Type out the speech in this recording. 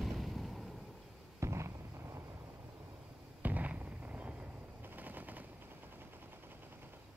(no speech)